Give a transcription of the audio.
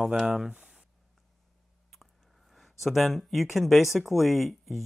Them. So then you can basically